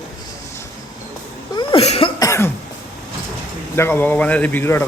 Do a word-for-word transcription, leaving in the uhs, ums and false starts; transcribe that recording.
দেখো ভগবানের এই বিগ্রহটা।